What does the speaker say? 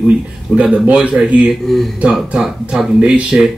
We got the boys right here talking they shit.